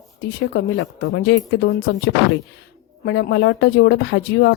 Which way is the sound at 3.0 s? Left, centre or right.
Left.